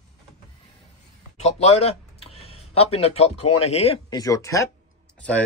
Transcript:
Toploader. Up in the top corner here is your tap. So